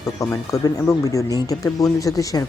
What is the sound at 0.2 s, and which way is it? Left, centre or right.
Speech, centre.